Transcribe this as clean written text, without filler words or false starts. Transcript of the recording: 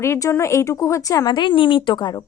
জন্য এইটুকু হচ্ছে আমাদের নিমিত্ত কারক।